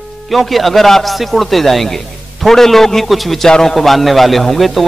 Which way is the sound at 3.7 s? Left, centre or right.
Centre.